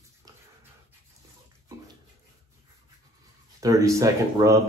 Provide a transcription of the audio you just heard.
30-second rub.